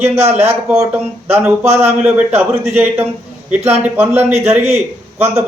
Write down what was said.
లేకపోవటం, దాన్ని ఉపాధి హామీలో పెట్టి అభివృద్ధి చేయటం, ఇట్లాంటి పనులన్నీ జరిగి కొంత.